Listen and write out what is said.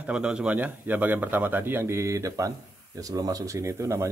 Teman-teman semuanya, ya bagian pertama tadi yang di depan, ya sebelum masuk sini itu namanya.